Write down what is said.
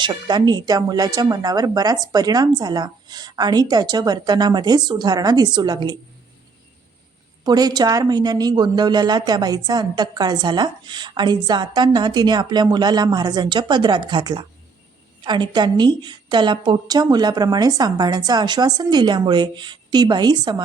शब्दांनी त्या मुलाच्या मनावर बराच परिणाम झाला आणि त्याच्या वर्तनामध्ये सुधारणा दिसू लागली. पुढे 4 महिन्यांनी गोंदवल्याला त्या बाईचा अंतःकाळ झाला आणि जाताना तिने आपल्या मुलाला महाराजांच्या पदरात घातला आणि त्यांनी त्याला पोटच्या मुलाप्रमाणे सांभाळण्याचं आश्वासन दिल्यामुळे ती बाई.